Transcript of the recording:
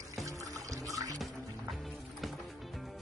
(no speech)